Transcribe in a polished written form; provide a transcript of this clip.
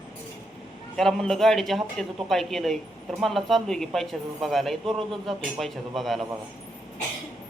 त्याला म्हणलं गाडीच्या हप्त्याचं तो काय केलंय, तर म्हणला चाललोय की पैशाचं बघायला. दररोजच जातोय पैशाचं बघायला बघा.